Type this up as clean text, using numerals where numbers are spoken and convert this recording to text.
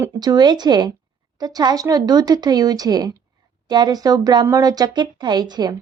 જુએ છે તો છાશનું દૂધ થયું છે. ત્યારે સૌ બ્રાહ્મણો ચકિત થાય છે.